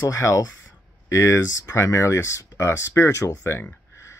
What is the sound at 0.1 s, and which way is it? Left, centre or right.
Speech, left.